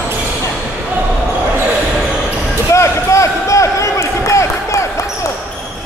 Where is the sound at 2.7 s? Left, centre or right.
Left.